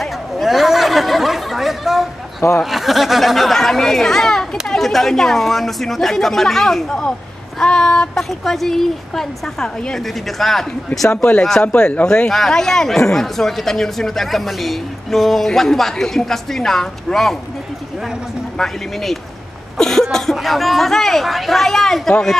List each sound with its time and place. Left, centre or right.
0.0 s a sound: centre
2.6 s speech: centre
11.1 s speech: centre
12.3 s speech: centre
18.6 s speech: centre